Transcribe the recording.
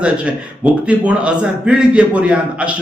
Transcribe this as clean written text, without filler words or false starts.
जायचें, भक्तीपण हजार पिळगे पर्यंत.